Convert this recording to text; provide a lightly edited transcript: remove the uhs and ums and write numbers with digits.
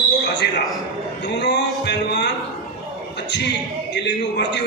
हसेला दोनों पहलवान अच्छी जिले में उभरती।